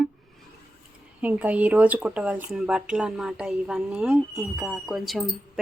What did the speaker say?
ఇంకా ఈరోజు కుట్టవలసిన బట్టలు అన్నమాట ఇవన్నీ. ఇంకా కొంచెం.